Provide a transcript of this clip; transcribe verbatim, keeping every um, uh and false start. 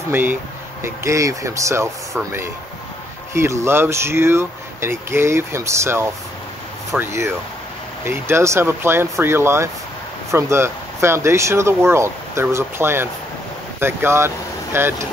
Me and gave himself for me. He loves you and he gave himself for you. He does have a plan for your life. From the foundation of the world, there was a plan that God had.